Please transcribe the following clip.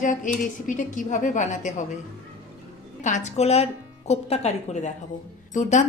যাক এই রেসিপিটা কিভাবে বানাতে হবে। কাঁচকলার কোপ্তা কারি করে দেখাবো। দুর্দান্ত।